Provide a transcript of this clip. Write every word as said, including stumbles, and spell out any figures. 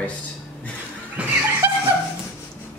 Christ.